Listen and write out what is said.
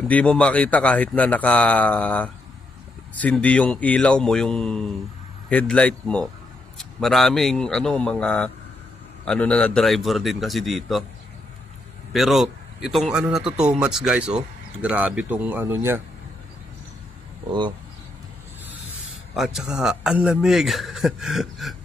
Hindi mo makita kahit na naka sindi yung ilaw mo, yung headlight mo. Maraming ano, mga ano na driver din kasi dito. Pero itong ano na to, too much guys, oh. Grabe tong ano niya. Oh. At saka ang lamig.